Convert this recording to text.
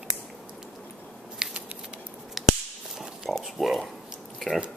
Pops well. Okay.